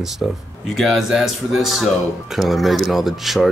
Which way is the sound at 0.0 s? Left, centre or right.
Centre.